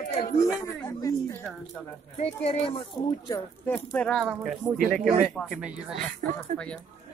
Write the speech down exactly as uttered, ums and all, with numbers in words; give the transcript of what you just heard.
Bienvenido. Te queremos mucho, te esperábamos mucho Dile que me, tiempo. Que me lleven las cosas para allá.